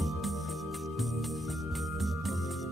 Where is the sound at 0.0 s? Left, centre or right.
Centre.